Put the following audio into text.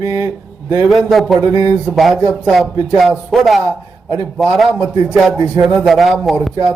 देवेंद्र फडणवीस भाजपचा पिछा सोडा आणि बारामतीच्या दिशेनं जरा मोर्चा.